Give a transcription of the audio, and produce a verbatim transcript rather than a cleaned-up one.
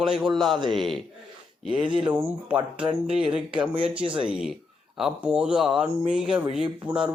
கொள்ளாதே. எதிலும் பற்றன்றி இருக்க முயற்சி செய். அப்போது ஆன்மீக விழிப்புணர்வு.